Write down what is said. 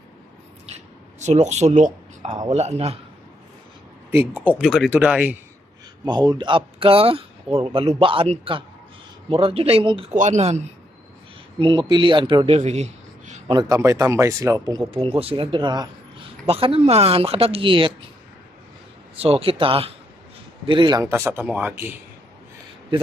Sulok-sulok, ah, wala na. Tig-ok jud ka dito dai. Ma-hold up ka or malubaan ka. Mura jud na imong gikuanan. Imong mapilian, pero diri o nagtambay-tambay sila o pungko-pungko sila dira. Baka naman makadagyit. So kita diri lang ta sa tamoagi.